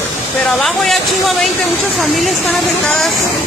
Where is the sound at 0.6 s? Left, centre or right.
Centre.